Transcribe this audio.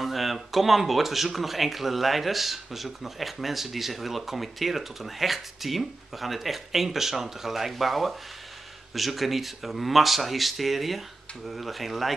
Kom aan boord, we zoeken nog enkele leiders. We zoeken nog echt mensen die zich willen committeren tot een hecht team. We gaan dit echt één persoon tegelijk bouwen. We zoeken niet massa-hysterie. We willen geen.